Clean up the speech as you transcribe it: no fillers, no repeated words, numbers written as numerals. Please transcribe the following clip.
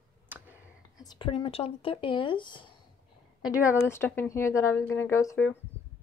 That's pretty much all that there is. I do have other stuff in here that I was going to go through.